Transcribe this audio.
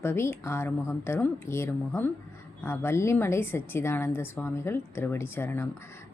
பவி ஆறுமுகம் தரும் ஏறுமுகம். வள்ளிமலை சச்சிதானந்த சுவாமிகள் திருவடி சரணம்.